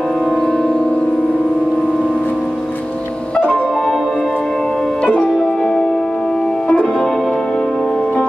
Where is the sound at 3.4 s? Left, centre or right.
Left.